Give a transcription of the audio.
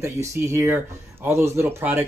That you see here, all those little products.